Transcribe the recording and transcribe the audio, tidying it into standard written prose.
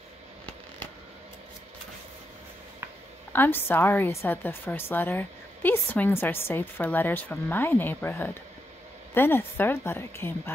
I'm sorry, said the first letter. These swings are saved for letters from my neighborhood. Then a third letter came by.